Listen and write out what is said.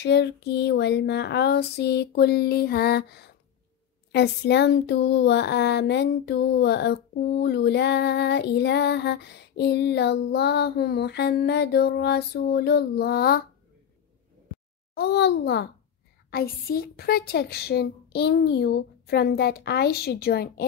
الشرك والمعاصي كلها. أسلمت وآمنت وأقول لا إله إلا الله محمد رسول الله. O Allah, I seek protection in you from that I should join.